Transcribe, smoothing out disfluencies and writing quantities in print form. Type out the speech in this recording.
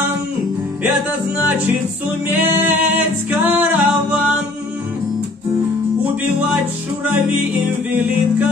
Это значит суметь караван. Убивать шурави им велит.